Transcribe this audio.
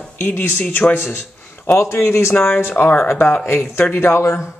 EDC choices. All three of these knives are about a $30.